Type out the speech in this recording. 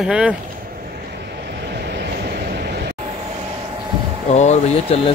हैं और भैया चलने।